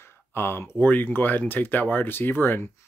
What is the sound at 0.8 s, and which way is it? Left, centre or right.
Speech, left.